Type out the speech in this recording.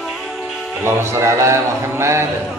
Allahumma sholli ala Muhammad.